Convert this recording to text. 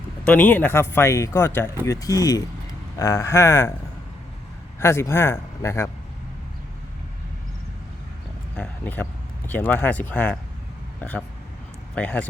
ตัวนี้นะครับไฟก็จะอยู่ที่5 55นะครับ นี่ครับเขียนว่า 55 นะครับ ไฟ